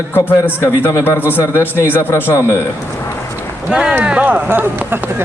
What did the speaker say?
Koperska. Witamy bardzo serdecznie i zapraszamy.